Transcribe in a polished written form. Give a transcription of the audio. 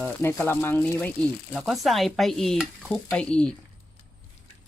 ในกระมังนี้ไว้อีก แล้วก็ใส่ไปอีกคลุกไปอีก